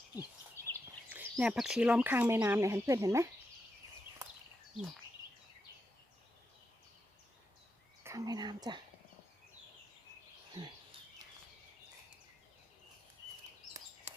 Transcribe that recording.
เนี่ยผักชีล้อมข้างแม่น้ำเนี่ยเห็นเพื่อนเห็นไหม ข้างแม่น้ำจ้ะ